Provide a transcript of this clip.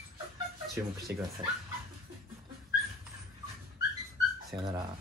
注目してください。さよなら。